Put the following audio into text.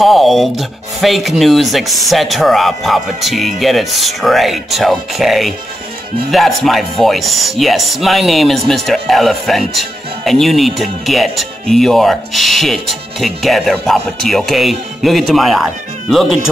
Called fake news, etc., Papa T. Get it straight, okay? That's my voice. Yes, my name is Mr. Elephant, and you need to get your shit together, Papa T, okay? Look into my eye. Look into